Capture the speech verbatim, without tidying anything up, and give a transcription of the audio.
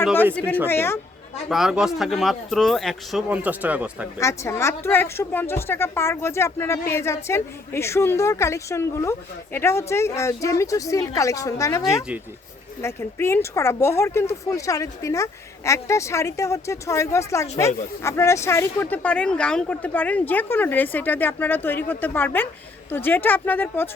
গজ দিবেন ভাইয়া? পার গজ থাকবে মাত্র একশো পঞ্চাশ টাকা গজ থাকবে। আচ্ছা, মাত্র একশো পঞ্চাশ টাকা পার গজে আপনারা পেয়ে যাচ্ছেন এই সুন্দর কালেকশনগুলো। এটা হচ্ছে জেমিচু সিল্ক কালেকশন, তাই না ভাইয়া? জি জি জি। দেখেন প্রিন্ট করা, বহর কিন্তু ফুল সাড়ে তিন হাত। একটা শাড়িতে হচ্ছে ছয় গজ লাগবে। ছয় গজ। আপনারা শাড়ি করতে পারেন, গাউন করতে পারেন, যে কোনো ড্রেস এটা দিয়ে আপনারা তৈরি করতে পারবেন। তো যেটা আপনাদের পছন্দ।